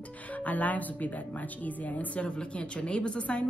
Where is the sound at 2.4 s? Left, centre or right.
Left.